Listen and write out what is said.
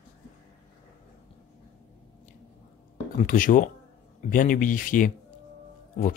Comme toujours, bien humidifier vos